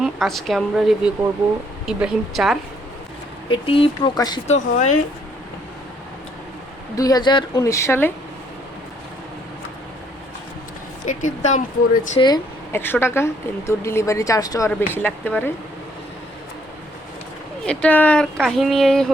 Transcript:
আজকে আমরা রিভিউ করব ইব্রাহিম 4। এটি প্রকাশিত হয় 2019 সালে। এটির দাম পড়েছে 100 টাকা, কিন্তু ডেলিভারি চার্জটা আরও বেশি লাগতে পারে। এটার কাহিনী।